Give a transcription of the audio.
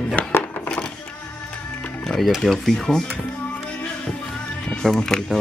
Ahí ya quedó fijo. Acá me faltaba.